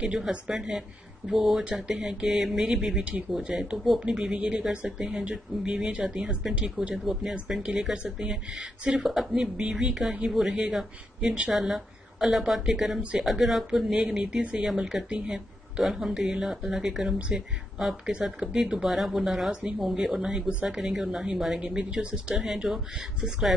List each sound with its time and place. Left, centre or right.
0.0 s a woman's voice: centre
4.0 s a woman's voice: centre
15.0 s speech: centre
15.8 s a woman's voice: centre